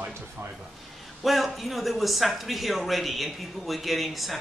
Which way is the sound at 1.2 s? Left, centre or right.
Centre.